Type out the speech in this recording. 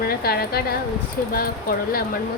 আপনারা কারা কারা উচ্ছে বা করলা আমার মতো।